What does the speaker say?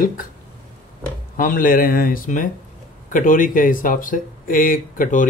Milk हम ले रहे हैं इसमें कटोरी के हिसाब से एक कटोरी।